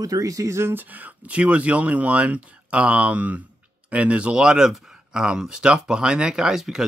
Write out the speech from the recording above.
3 seasons. She was the only one. And there's a lot of stuff behind that, guys, because